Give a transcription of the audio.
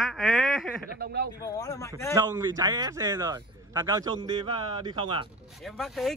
Ê. Đông đâu? Đông bị cháy SC rồi. Thằng Cao Trung đi không à? Em vác TX.